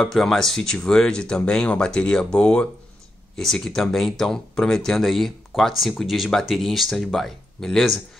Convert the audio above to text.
Próprio Amazfit Verge também, uma bateria boa. Esse aqui também estão prometendo aí 4, 5 dias de bateria em stand-by, beleza?